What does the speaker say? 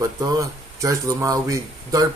Ba to? Charles Lumawig, Dar.